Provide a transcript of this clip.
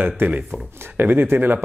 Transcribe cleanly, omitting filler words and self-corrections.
telefono. Vedete nella